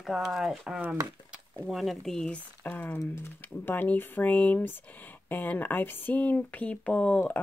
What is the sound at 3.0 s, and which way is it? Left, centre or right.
Speech, left.